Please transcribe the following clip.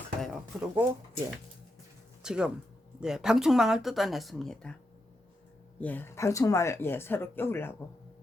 그리고 예, 지금 예, 방충망을 뜯어냈습니다. 예, 방충망 예, 새로 끼우려고.